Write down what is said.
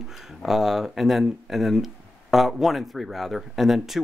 And then 1 and 3 rather, and then 2.